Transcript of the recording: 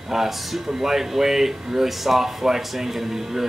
Super lightweight, really soft flexing, gonna be really